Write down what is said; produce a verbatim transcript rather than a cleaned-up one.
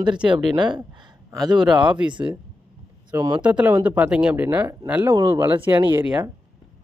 வந்துருச்சு அப்படின்னா அது ஒரு ஆஃபீஸு. ஸோ மொத்தத்தில் வந்து பார்த்தீங்க அப்படின்னா நல்ல ஒரு வளர்ச்சியான ஏரியா.